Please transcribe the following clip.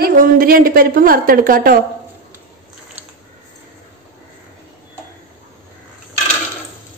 മുന്തിരി അണ്ടിപ്പരിപ്പും വറുത്തെടുക്കാം കേട്ടോ.